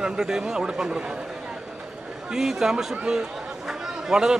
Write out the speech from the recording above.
രണ്ട് ടീം അവിടെ പങ്കെടുക്കും. ഈ ചാമ്പ്യൻഷിപ്പ് വളരെ